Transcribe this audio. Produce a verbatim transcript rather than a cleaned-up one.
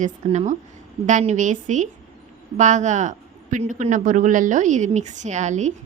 చేసుకున్నామో దాన్ని వేసి బాగా పిండుకున్న బొరుగులలో ఇది మిక్స్ చేయాలి.